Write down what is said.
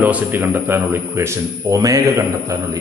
Velocity കണ്ടെത്താനുള്ള equation, omega കണ്ടെത്താനുള്ള.